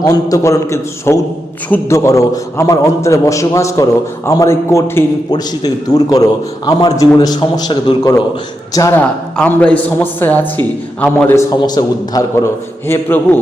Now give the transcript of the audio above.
অন্তঃকরণকে শুদ্ধ করো, আমার অন্তরে বসবাস করো, আমার এই কঠিন পরিস্থিতিকে দূর করো, আমার জীবনের সমস্যাকে দূর করো। যারা আমরা এই সমস্যায় আছি, আমাদের সমস্যা উদ্ধার করো হে প্রভু।